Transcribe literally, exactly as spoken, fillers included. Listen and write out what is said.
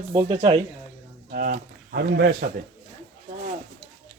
বলতে চাই আহ, হারুন ভাইয়ের সাথে।